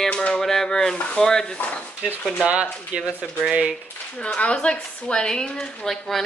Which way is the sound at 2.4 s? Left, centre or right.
Right.